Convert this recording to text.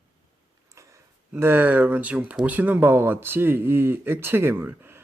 네, 여러분 지금 보시는 바와 같이 이 액체 괴물.